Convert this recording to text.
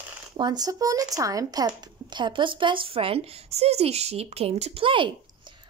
Once upon a time, Peppa's best friend, Susie Sheep, came to play.